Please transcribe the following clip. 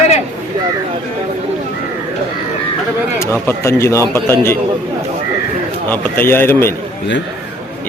45, 45, 45,000 മേനി.